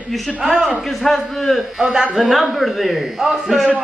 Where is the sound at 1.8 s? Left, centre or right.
Centre.